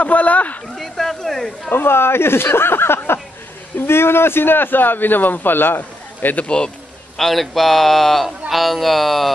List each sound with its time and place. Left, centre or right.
0.0 s speech: left
0.7 s speech: centre
1.7 s a man's voice: left
6.3 s speech: left
7.2 s speech: centre